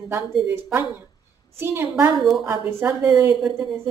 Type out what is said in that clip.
De España. Sin embargo, a pesar de pertenecer